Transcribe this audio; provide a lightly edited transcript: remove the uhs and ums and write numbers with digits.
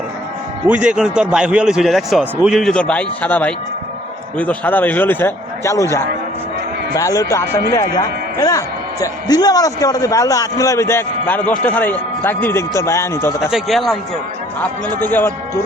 ওই যে এখন তোর ভাই হইয়া লইছে, ওই যে দেখছস, ওই যে তোর ভাই সাদা ভাই, ওই যে তোর সাদা ভাই হইয়া লইছে, চালু যা, বাইরে একটু আটটা মিলে যা, এ না দিলে মানুষকে বাড়াতে বাইরে হাত মিলাবি, দেখ বাইরে 10টা ছাড়াই ডাক দিবি, দেখ তোর ভাই আনি তোর কাছে। আচ্ছা গেলাম তো, হাত মেলে দেখে আবার।